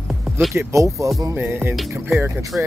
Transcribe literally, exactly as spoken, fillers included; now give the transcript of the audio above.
Look at both of them and, and compare and contrast.